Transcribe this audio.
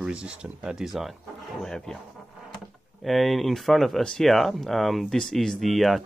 Resistant design that we have here. And in front of us here, this is the